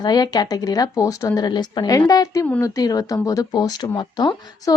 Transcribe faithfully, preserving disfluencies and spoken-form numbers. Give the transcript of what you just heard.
நிறைய கேட்டகரியில் போஸ்ட் வந்து ரிலீஸ் பண்ணி ரெண்டாயிரத்தி முந்நூற்றி இருபத்தொம்போது போஸ்ட் மொத்தம். ஸோ.